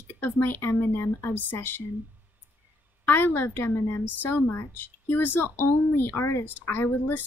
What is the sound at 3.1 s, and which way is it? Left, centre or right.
Speech, left.